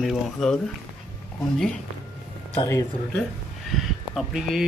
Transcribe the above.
பண்ணிடுவோம். அதாவது குனிஞ்சி தரையை தொட்டுட்டு அப்படியே.